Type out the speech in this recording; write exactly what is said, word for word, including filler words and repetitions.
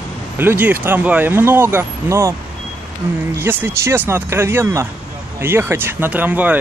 Людей в трамвае много, но, если честно, откровенно, ехать на трамвае.